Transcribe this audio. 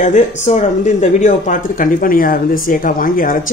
So வந்து இந்த வீடியோவை பார்த்துட்டு கண்டிப்பாக நீங்கள் வந்து சீயக்காய் வாங்கி அரைச்சி.